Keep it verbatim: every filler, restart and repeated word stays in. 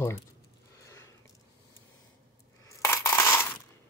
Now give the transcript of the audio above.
Part.